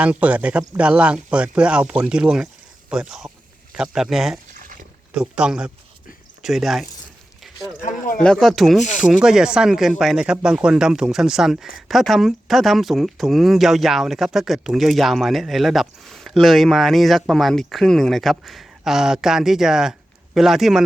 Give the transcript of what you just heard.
างเปิดนะครับ ด้านล่างเปิดเพื่อเอาผลที่ร่วงเนี่ยเปิดออกครับแบบนี้ฮะ ถูกต้องครับ ช่วยได้ แล้วก็ถุงก็อย่าสั้นเกินไปนะครับ บางคนทำถุงสั้นๆ ถ้าทำถุงยาวๆนะครับ ถ้าเกิดถุงยาวๆมาเนี่ยในระดับเลยมานี่สักประมาณอีกครึ่งหนึ่งนะครับ การที่จะเวลาที่มัน